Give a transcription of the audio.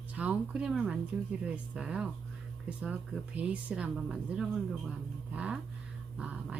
자온 크림을 만들기로 했어요. 그래서 그 베이스를 한번 만들어 보려고 합니다. 많이.